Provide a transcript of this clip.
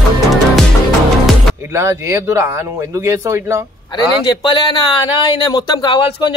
ఇట్లా చేయొద్దురా, నువ్వు ఎందుకు చేస్తావు ఇట్లా? అరే నేను చెప్పలేనా అన్నా, ఆయన మొత్తం కావాల్సుకొని.